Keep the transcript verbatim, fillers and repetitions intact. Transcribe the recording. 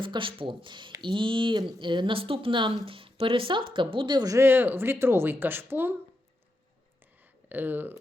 В кашпо. І е, наступна пересадка буде вже в літровий кашпо. Е,